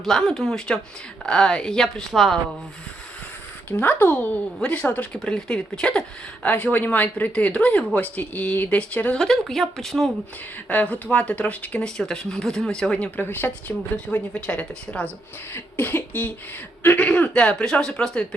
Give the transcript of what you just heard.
Проблему, тому що я прийшла в кімнату, вирішила трошки прилягти відпочити. Сьогодні мають прийти друзі в гості, і десь через годинку я почну готувати трошечки на стіл, те, що ми будемо сьогодні пригощати, чим ми будемо сьогодні вечеряти всі разом. І прийшовши просто відпочити.